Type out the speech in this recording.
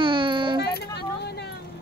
Ng ano, ng